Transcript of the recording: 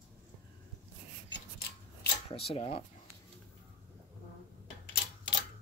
Press it out.